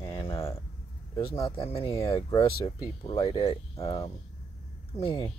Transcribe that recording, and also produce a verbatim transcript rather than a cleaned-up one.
And uh, there's not that many aggressive people like that. Um, I mean,